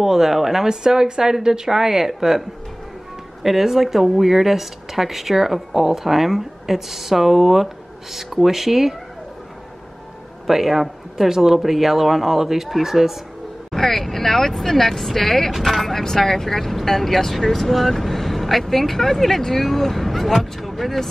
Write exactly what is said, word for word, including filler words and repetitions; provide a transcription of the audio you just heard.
Though, and I was so excited to try it, but it is like the weirdest texture of all time. It's so squishy. But yeah, there's a little bit of yellow on all of these pieces. All right, and now it's the next day. Um, I'm sorry, I forgot to end yesterday's vlog. I think I'm gonna do Vlogtober this